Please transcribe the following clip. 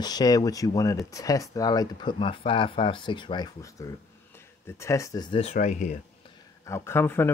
Share with you one of the tests that I like to put my 5.56 rifles through. The test is this right here. I'll come from the